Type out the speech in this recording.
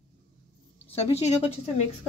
सभी चीज़ों को अच्छे से मिक्स।